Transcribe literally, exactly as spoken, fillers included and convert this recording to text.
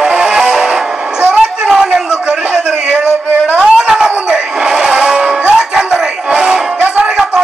ಸರಕಿನವನೆಂದು ಕರೆದರೆ ಹೇಳಬೇಡ ನನ್ನ ಮುಂದೆ. ಏಕೆಂದರೆ ಹೆಸರಿಗೆ.